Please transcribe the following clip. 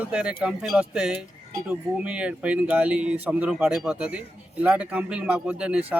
తయారే కంపెనీలు వస్తే ఇటు భూమి పైన గాలి, సముద్రం పాడైపోతుంది. ఇలాంటి కంపెనీలు మాకు వద్దనేసి.